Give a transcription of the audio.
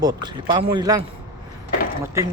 Bot, ipaamoy lang. Matindi.